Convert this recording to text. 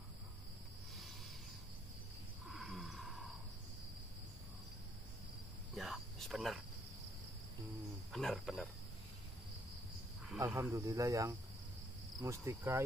Ya, wis bener. Bener, bener. Alhamdulillah yang mustika.